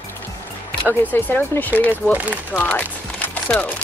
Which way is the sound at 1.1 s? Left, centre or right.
Left.